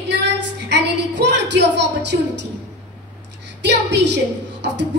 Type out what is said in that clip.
Ignorance and inequality of opportunity. The ambition of the